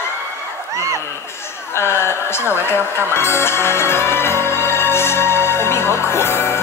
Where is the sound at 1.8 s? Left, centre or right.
Left.